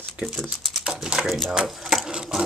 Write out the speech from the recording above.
Get this straightened out.